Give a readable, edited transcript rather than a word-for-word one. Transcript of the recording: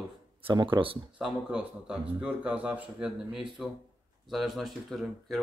Samo Krosno. Samo Krosno, tak. Zbiórka zawsze w jednym miejscu, w zależności w którym kierunku.